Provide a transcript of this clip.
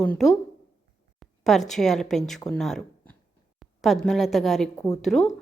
ఉంటూ పరిచయాలు పెంచుకున్నారు. పద్మలత గారి కూతురు.